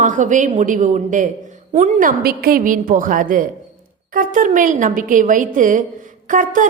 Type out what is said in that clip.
ஆகவே முடிவு உண்டு. உன் நம்பிக்கை வீண் போகாது. கர்த்தர் மேல் நம்பிக்கை வைத்து கர்த்தர்.